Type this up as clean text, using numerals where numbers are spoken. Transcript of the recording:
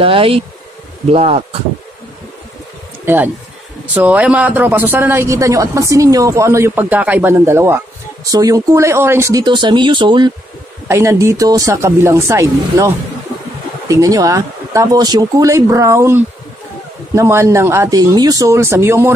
Kulay black. Ayan. So, ayan mga tropa. So, sana nakikita nyo at pansinin nyo kung ano yung pagkakaiba ng dalawa. So, yung kulay orange dito sa Mio Soul ay nandito sa kabilang side, no? Tingnan nyo ha. Tapos, yung kulay brown naman ng ating Mio Soul sa Mio Amore.